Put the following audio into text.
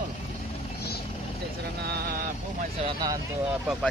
Cek sarana, apo, main sarana untuk apa,